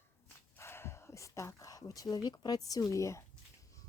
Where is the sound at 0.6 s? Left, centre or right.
Left.